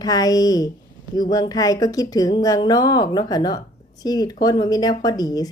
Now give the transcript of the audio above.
ไทย อยู่เมืองไทยก็คิดถึงเมืองนอกเนาะค่ะเนาะ ชีวิตคนบ่มีแนวพอดี